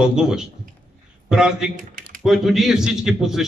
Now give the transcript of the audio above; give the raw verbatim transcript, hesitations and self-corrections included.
Вълнуващ. Празник, който ние всички посвещаваме.